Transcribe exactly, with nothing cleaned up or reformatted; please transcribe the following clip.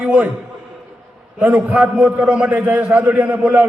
હોય તો એનું ખાતમુહૂર્ત કરવા માટે જયેશ રાદડિયાને બોલાવે.